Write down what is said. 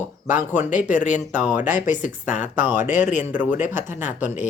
บางคนได้ไปเรียนต่อได้ไปศึกษาต่อได้เรียนรู้ได้พัฒนาตนเอ